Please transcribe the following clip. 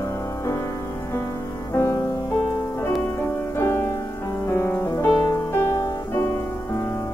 (no speech)